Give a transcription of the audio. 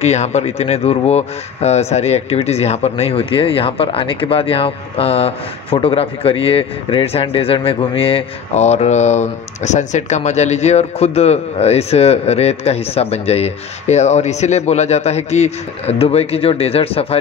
कि यहाँ पर इतने दूर वो सारी एक्टिविटीज़ यहाँ पर नहीं होती है। यहाँ पर आने के बाद यहाँ फ़ोटोग्राफी करिए, red sand desert में घूमिए और सनसेट का मज़ा लीजिए और ख़ुद इस रेत का हिस्सा बन जाइए। और इसीलिए बोला जाता है कि दुबई की जो डेजर्ट सफारी।